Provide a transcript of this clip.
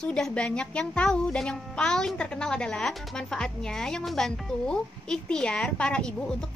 Sudah banyak yang tahu dan yang paling terkenal adalah manfaatnya yang membantu ikhtiar para ibu untuk